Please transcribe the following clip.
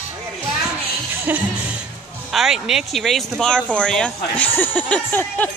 All right, Nick, he raised the bar for you.